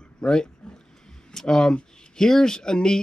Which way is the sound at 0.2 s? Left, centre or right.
Left.